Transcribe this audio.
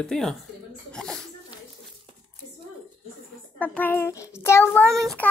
Tem, ó. Papai, então vamos.